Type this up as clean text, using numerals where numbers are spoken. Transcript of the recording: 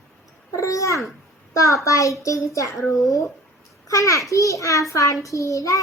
เรื่อง ต่อไปจึงจะรู้ ขณะที่อาฟานทีได้